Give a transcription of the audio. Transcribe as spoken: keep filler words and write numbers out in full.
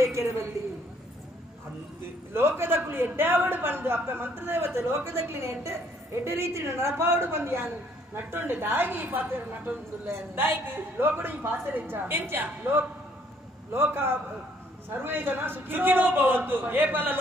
ಕೆರಬಲ್ಲಿ ಲೋಕದಕ್ಕಲು ಎಡ್ಡಾವಡು ಬಂದು ಅಪ್ಪ ಮಂತ್ರದೇವತೆ ಲೋಕದಕ್ಲಿನ ಎಡ್ಡೆ ಎಡ್ಡೆ ರೀತಿ ನಡಪಾವಡು ಬಂದು ಯಾನು ನಟ್ಟೊಂಡು ದಾಗಿ ಈ ಪಾತ್ರ ನಟೊಂದುಲ್ಲ ದಾಯಿಗೆ ಲೋಕಡು ಈ ಪಾತ್ರ ಹೆಚ್ಚ ಎಂಚ ಲೋಕ ಲೋಕ ಸರ್ವೇ ಜನ ಸುಖಿನೋ ಭವಂತು. ಏಪಲ.